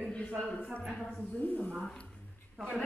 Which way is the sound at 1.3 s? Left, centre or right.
Left.